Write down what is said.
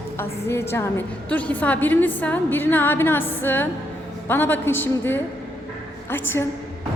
Aziziye Camii. Dur Hifa, birini sen, birini abin açsın. Bana bakın şimdi. Açın.